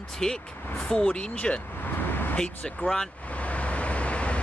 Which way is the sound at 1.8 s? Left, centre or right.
Left.